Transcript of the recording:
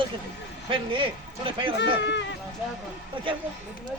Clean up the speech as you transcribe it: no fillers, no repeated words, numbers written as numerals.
பெண்ணே, உன்னுடைய பெயர் என்ன?